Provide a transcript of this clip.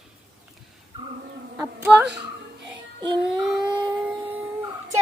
അപ്പോൾ.